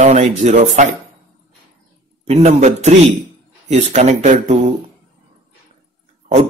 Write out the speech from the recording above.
7805. Pin number 3 is connected to